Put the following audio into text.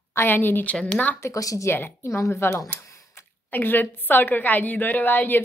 A ja nie liczę na, tylko się dzielę i mam wywalone. Także co, kochani, normalnie.